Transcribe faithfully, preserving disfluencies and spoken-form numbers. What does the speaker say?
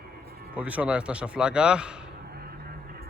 Powieszona jest nasza flaga.